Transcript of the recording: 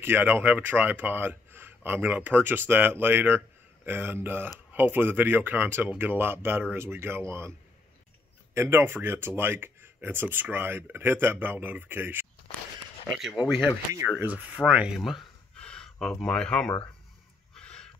I don't have a tripod. I'm going to purchase that later, and hopefully the video content will get a lot better as we go on. And don't forget to like and subscribe and hit that bell notification. Okay, what we have here is a frame of my Hummer.